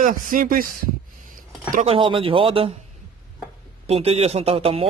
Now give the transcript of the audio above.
Simples. Troca de rolamento de roda. Ponteiro de direção tá mole.